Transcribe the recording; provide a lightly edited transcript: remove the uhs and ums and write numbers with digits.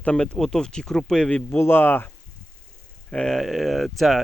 Там ото в тій кропиві була ця.